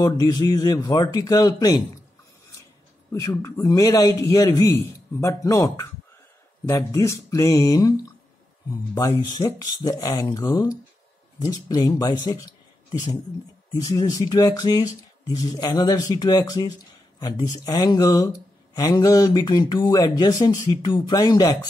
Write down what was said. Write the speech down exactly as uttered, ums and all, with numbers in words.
This is a vertical plane. We should, we may write here V, but note that this plane bisects the angle. This plane bisects this. This is a C two axis, this is another C two axis, and this angle, angle between two adjacent C two primed axes.